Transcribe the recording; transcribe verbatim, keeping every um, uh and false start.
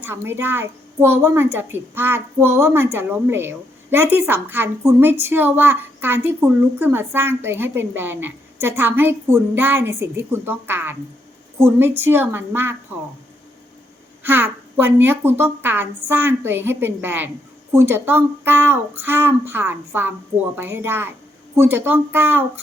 ทำไม่ได้ กลัวว่ามันจะผิดพลาด กลัวว่ามันจะล้มเหลว และที่สำคัญคุณไม่เชื่อว่าการที่คุณลุกขึ้นมาสร้างตัวเองให้เป็นแบรนด์เนี่ยจะทำให้คุณได้ในสิ่งที่คุณต้องการ คุณไม่เชื่อมันมากพอ หากวันนี้คุณต้องการสร้างตัวเองให้เป็นแบรนด์ คุณจะต้องก้าวข้ามผ่านความกลัวไปให้ได้ คุณจะต้องก้าว